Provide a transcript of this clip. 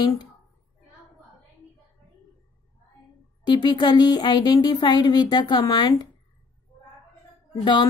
Typically identified with a command.